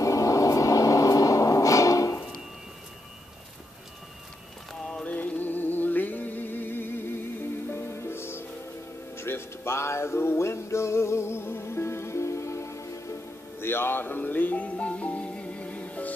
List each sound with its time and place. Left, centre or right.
0.0 s a sound: left
5.0 s music: left
13.6 s music: left